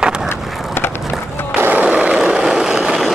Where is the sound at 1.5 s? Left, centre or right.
Right.